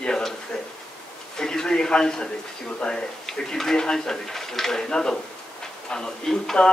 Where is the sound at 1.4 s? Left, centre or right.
Centre.